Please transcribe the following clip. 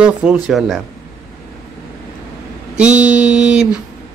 Funciona. Y.